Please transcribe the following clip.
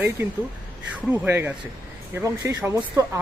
কিন্তু শুরু হয়ে গেছে এবং সেই সমস্ত।